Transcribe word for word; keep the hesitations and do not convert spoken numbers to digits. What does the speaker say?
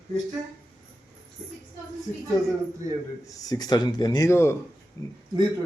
ಎಷ್ಟೇ? Six thousand three hundred. Six thousand. ನೀರು? ನೀರು.